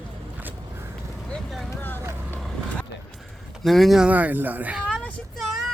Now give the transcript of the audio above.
နိုင်ငံသားလာတယ်။